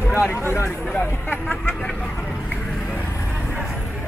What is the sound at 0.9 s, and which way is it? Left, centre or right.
Speech, left.